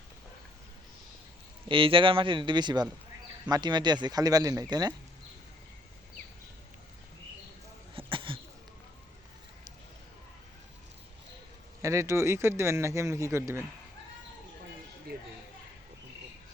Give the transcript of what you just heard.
এই জায়গার মাটি একটু বেশি ভালো, মাটি মাটি আছে, খালি বালি নাই, তাই না? এটা একটু ই করে দিবেন না কেমনি কি করে দিবেন? দিয়ে দেবে।